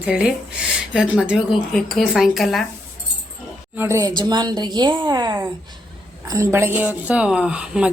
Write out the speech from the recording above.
ಅಂತೇಳಿ ಇವತ್ತು ಮದುವೆಗೆ ಹೋಗ್ಬೇಕು ಸಾಯಂಕಾಲ. ನೋಡ್ರಿ, ಯಜಮಾನ್ರಿಗೆ ಬೆಳಗ್ಗೆ ಹೊತ್ತು.